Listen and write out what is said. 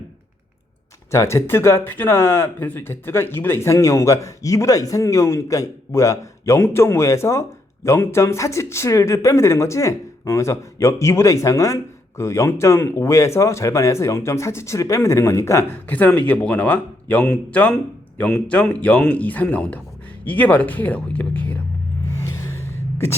자, Z가 표준화 변수 Z가 2보다 이상인 경우가 2보다 이상인 경우니까 뭐야? 0.5에서 0.477을 빼면 되는 거지? 그래서 2보다 이상은 그 0.5에서 절반에서 0.477을 빼면 되는 거니까 계산하면 이게 뭐가 나와? 0.023이 나온다고. 이게 바로 K라고. 이게 바로 K라고. 그치?